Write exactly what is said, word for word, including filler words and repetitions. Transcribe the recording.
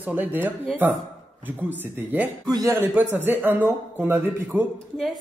En live d'ailleurs. Yes. Enfin, du coup, c'était hier. Du coup, hier, les potes, ça faisait un an qu'on avait Pico. Yes.